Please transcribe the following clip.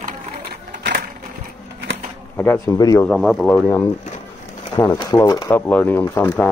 I got some videos I'm uploading. I'm kind of slow at uploading them sometimes.